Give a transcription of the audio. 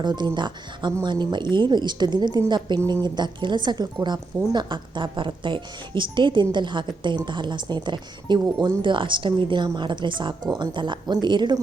ಮಾಡೋದ್ರಿಂದ ಅಮ್ಮ ನಿಮ್ಮ ಏನು ಇಷ್ಟು ದಿನದಿಂದ ಪೆಂಡಿಂಗ್ ಇದ್ದ ಕೆಲಸಗಳು ಕೂಡ ಪೂರ್ಣ ಆಗ್ತಾ ಬರುತ್ತೆ. ಇಷ್ಟೇ ದಿನದಲ್ಲಿ ಆಗುತ್ತೆ ಅಂತ ಅಲ್ಲ ಸ್ನೇಹಿತರೆ, ನೀವು ಒಂದು ಅಷ್ಟಮಿ ದಿನ ಮಾಡಿದ್ರೆ ಸಾಕು ಅಂತಲ್ಲ, ಒಂದು ಎರಡು.